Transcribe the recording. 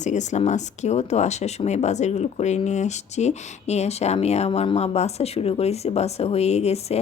গেছিলাম আজকেও, তো আসার সময় বাজারগুলো করে নিয়ে আসছি। নিয়ে এসে আমি আমার মা বাসা শুরু করেছি, বাসা হয়ে গেছে।